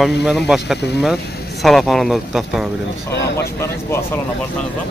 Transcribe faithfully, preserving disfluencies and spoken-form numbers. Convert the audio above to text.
Bilmadim, boshqa bilmadim. Salafanida turibdi avtomobilimiz. Salon mashinalaringiz bor, salonga borsangiz ham.